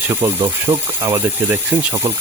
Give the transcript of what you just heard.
সকল দর্শক আমাদেরকে দেখছেন সকল।